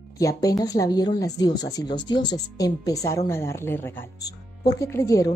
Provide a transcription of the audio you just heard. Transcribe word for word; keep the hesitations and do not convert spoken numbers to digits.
Que apenas la vieron las diosas y los dioses empezaron a darle regalos, porque creyeron.